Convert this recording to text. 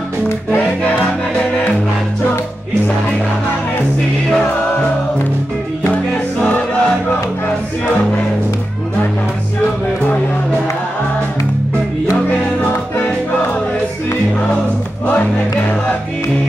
De quedarme en el rancho y salir amanecido. Y yo que solo hago canciones, una canción me voy a dar. Y yo que no tengo destino, hoy me quedo aquí.